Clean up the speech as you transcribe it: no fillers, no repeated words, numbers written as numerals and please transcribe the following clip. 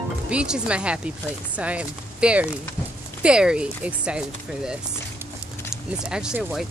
Beach is my happy place, so I am very, very excited for this. And it's actually a white